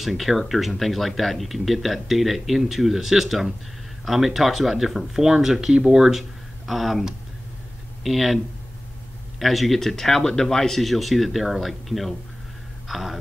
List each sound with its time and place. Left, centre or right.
0.0 s speech: centre
9.4 s speech: centre